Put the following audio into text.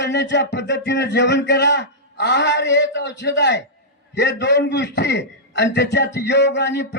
करण्याच्या पद्धतीने जेवण करा. आहार हेच औषध आहे. हे दोन गोष्टी आणि त्याच्यात योग आणि.